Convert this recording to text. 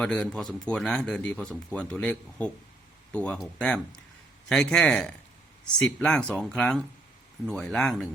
เดินพอสมควรนะ เดินดีพอสมควรตัวเลข 6 ตัว 6 แต้ม ใช้แค่ 10 ล่าง 2 ครั้ง หน่วยล่าง 1